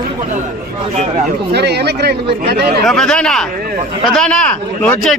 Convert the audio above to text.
పెద్దనా, పెద్దనా, నువ్వు వచ్చే.